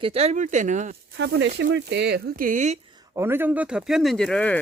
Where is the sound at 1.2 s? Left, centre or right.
Right.